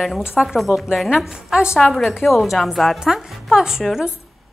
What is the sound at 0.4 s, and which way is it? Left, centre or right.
Speech, centre.